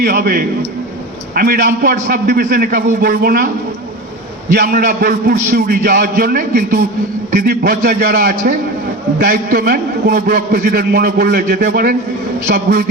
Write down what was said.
হবে। আমি রামপুরহাট সাব ডিভিশনে কাকু বলবো না যে আপনারা বোলপুর সিউড়ি যাওয়ার জন্যে, কিন্তু ত্রিদীপ ভট্টাচার্য যারা আছে দায়িত্বম্যান, কোনো ব্লক প্রেসিডেন্ট মনে করলে যেতে পারেন। সবগুলো।